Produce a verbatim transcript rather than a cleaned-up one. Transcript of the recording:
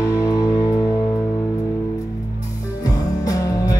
Run.